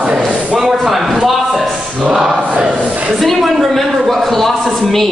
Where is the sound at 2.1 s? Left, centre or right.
Centre.